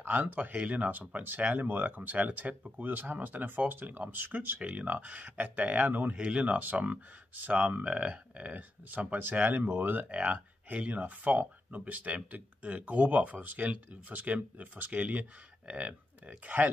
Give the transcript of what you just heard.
Andre helgener, som på en særlig måde er kommet særligt tæt på Gud. Og så har man også den her forestilling om skytshelgener, at der er nogle helgener, som på en særlig måde er helgener for nogle bestemte grupper, for forskellige kald.